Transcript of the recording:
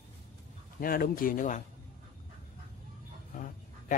Nhớ là đúng chiều nha các bạn. Đó.